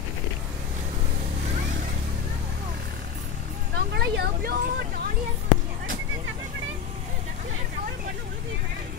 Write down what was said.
நாங்களாம் எவ்வளோ ஜாலியா இருக்கோம்.